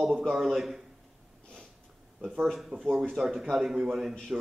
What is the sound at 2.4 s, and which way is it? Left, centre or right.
A man's voice, centre.